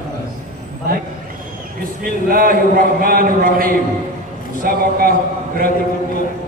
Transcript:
Baik. Bismillahirrahmanirrahim. Musabaqah Gladi Kutuk.